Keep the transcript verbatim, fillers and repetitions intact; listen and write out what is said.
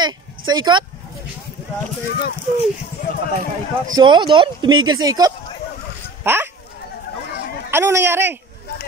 Sa ikot? So, doon? Tumigil sa ikot? Ha? Anong nangyari?